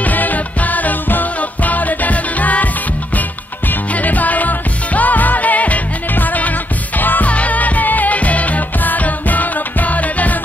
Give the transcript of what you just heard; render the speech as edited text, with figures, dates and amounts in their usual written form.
Anybody wanna party tonight? Anybody wanna party? Anybody wanna party? Anybody wanna party?